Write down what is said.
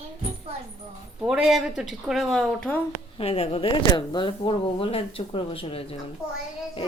পড়ে যাবে তো, ঠিক করে ওঠো। হ্যাঁ দেখো, দেখেছো, বলে পড়বো বলে চুপ করে বসে রয়েছে ওখানে।